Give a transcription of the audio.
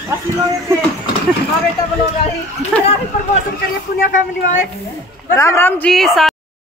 माँ बेटा ब्लॉग आई, मेरा भी प्रमोशन करिए पुनिया फैमिली वाले। राम राम जी।